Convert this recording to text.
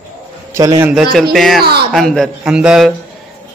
चलें अंदर चलते हैं, अंदर अंदर।